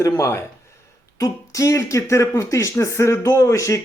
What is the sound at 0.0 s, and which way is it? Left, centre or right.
Speech, left.